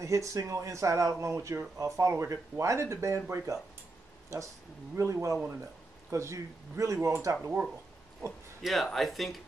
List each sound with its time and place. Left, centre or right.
0.0 s speech: right
8.6 s speech: centre